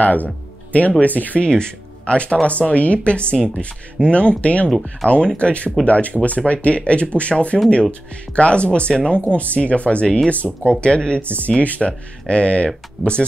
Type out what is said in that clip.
Casa. Tendo esses fios, a instalação é hiper simples. Não tendo, a única dificuldade que você vai ter é de puxar o fio neutro. Caso você não consiga fazer isso, qualquer eletricista, você